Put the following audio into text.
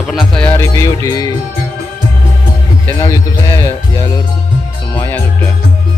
Pernah saya review di channel YouTube saya ya lur, semuanya sudah.